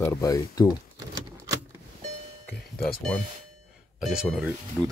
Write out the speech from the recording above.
Start by 2. Okay, that's one. I just want to do.